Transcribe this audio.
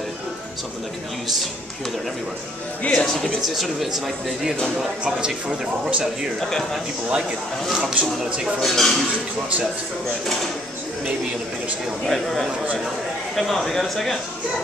Something that can be used here, there, and everywhere. Yeah. It's an idea that I'm going to probably take further. If it works out here and people like it, it's probably something I'm going to take further and use the concept. Right. Maybe on a bigger scale. Right. You know? Hey, Mom, you got a second?